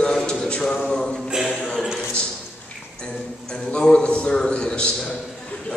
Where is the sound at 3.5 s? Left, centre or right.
Centre.